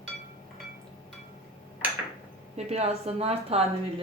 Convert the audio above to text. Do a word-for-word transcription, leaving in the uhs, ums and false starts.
Ve biraz da nar taneleri.